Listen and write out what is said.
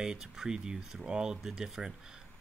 To preview through all of the different